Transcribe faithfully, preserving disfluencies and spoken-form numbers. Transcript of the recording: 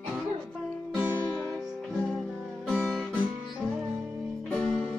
Upang maskara.